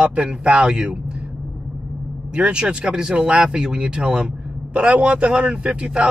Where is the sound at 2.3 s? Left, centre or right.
Centre.